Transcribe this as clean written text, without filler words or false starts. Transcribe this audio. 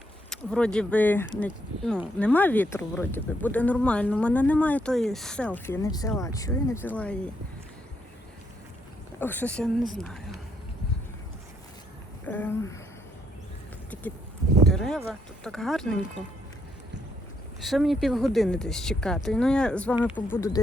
Вроді би не, ну, нема вітру, вроді би, буде нормально. У мене немає тої селфі, не взяла. Чого я не взяла її? О, щось я не знаю. Такі дерева, тут так гарненько. Ще мені півгодини десь чекати. Ну, я з вами побуду десь.